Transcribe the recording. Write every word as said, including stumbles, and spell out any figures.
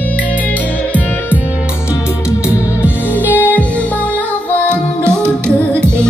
Đêm bao la vàng đốt thư tình.